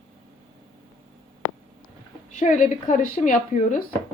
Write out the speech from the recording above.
Şöyle bir karışım yapıyoruz.